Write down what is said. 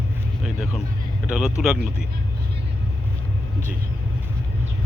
এই দেখুন, এটা হলো তুরাগ নদী। জি।